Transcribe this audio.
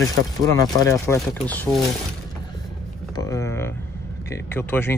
De captura, a Natália é atleta que eu sou, que eu tô agenciando.